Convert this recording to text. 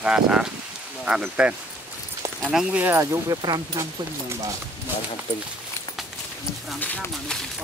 ស្អាតស្អាតមែនតើ អាហ្នឹងវាអាយុវា5ឆ្នាំពេញហ្មង បាទ 5ឆ្នាំពេញ 5ឆ្នាំអានេះ។